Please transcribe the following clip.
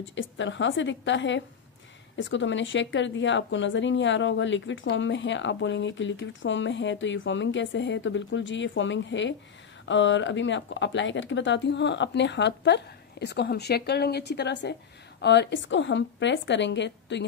इस तरह से दिखता है। इसको तो मैंने शेक कर दिया, आपको नज़र ही नहीं आ रहा होगा, लिक्विड फॉर्म में है। आप बोलेंगे कि लिक्विड फॉर्म में है तो ये फॉर्मिंग कैसे है, तो बिल्कुल जी ये फॉर्मिंग है। और अभी मैं आपको अप्लाई करके बताती हूँ। हाँ, अपने हाथ पर इसको हम शेक कर लेंगे अच्छी तरह से और इसको हम प्रेस करेंगे तो।